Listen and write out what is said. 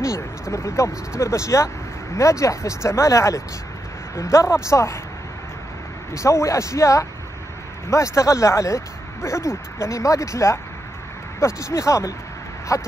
يستمر في القمص، يستمر بأشياء نجح في استعمالها عليك. مدرب صح يسوي أشياء ما استغلها عليك بحدود، يعني ما قلت لا بس جسمي خامل. حتى.